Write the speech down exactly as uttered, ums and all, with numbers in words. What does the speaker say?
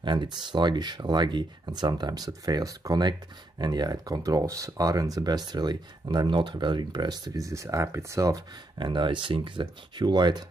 And it's sluggish, laggy, and sometimes it fails to connect, and yeah, it controls aren't the best really, and I'm not very impressed with this app itself. And I think the Hue Light